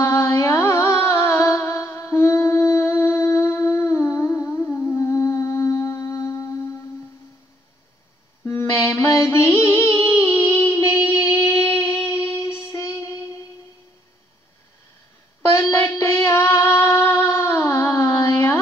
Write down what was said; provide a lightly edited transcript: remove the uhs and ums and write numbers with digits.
आया हूँ। मैं मदीने से पलट आया।